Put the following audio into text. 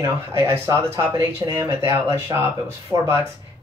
I saw the top at H&M at the outlet shop. It was $4.